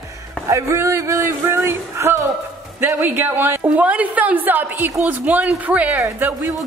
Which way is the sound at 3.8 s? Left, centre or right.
Centre.